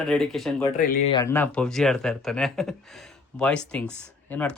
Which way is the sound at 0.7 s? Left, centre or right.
Left.